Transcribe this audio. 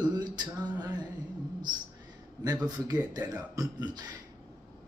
Times. Never forget that.